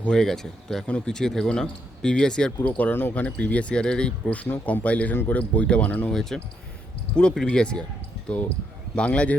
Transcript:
হয়ে গেছে, তো এখনও পিছিয়ে থেকো না। প্রিভিয়াস ইয়ার পুরো করানো, ওখানে প্রিভিয়াস ইয়ারেরই প্রশ্ন কম্পাইলেশন করে বইটা বানানো হয়েছে, পুরো প্রিভিয়াস ইয়ার। তো বাংলায় যেহেতু।